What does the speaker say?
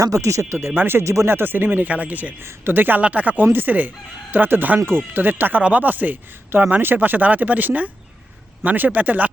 কিসের তোদের? মানুষের জীবনে এত সেনিমেনি খেলা কিসের? তোদেরকে আল্লাহ টাকা কম দিছে রে? তোরা তো ধনকূপ, তোদের টাকার অভাব আছে, তোরা মানুষের পাশে দাঁড়াতে পারিস না? মানুষের পেটে লাথি।